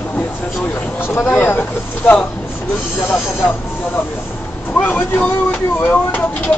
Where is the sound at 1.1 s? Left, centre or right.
Left.